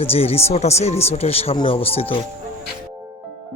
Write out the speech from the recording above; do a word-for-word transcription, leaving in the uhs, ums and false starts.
যে রিসোর্ট আছে, রিসোর্টের সামনে অবস্থিত।